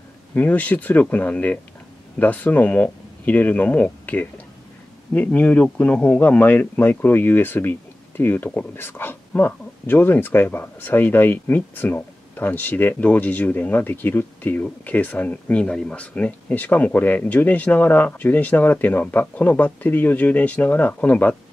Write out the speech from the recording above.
入出力なんで、出すのも入れるのも OK。で、入力の方がマイクロ USB っていうところですか。まあ、上手に使えば最大3つの端子で同時充電ができるっていう計算になりますね。しかもこれ、充電しながら、充電しながらっていうのは、このバッテリーを充電しながら、このバッ